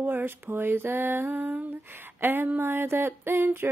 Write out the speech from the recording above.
Worst poison? Am I that dangerous?